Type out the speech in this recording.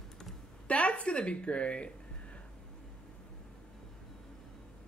That's gonna be great.